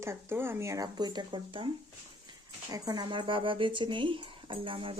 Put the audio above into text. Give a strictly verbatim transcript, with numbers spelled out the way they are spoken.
থাকতো, আমি আর আব্বু এটা করতাম। এখন আমার বাবা বেঁচে নেই, আল্লাহ আমার।